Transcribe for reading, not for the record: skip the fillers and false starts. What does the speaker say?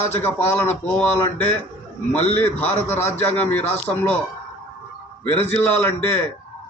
అరాచక పాలన పోవాలంటే, మళ్ళీ భారత రాజ్యాంగం ఈ రాష్ట్రంలో విరజిల్లాలంటే.